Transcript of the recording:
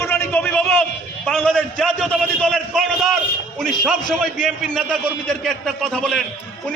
সাংগঠনিক অভিভাবক, বাংলাদেশ জাতীয়তাবাদী দলের কর্ণধার, উনি সবসময় বিএনপির নেতা কর্মীদেরকে একটা কথা বলেন। উনি।